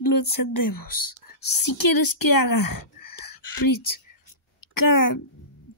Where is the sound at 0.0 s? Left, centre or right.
Left.